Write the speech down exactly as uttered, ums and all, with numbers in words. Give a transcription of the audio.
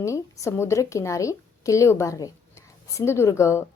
समुद्रकिनारी किल्ले उभारले. सिंधुदुर्ग.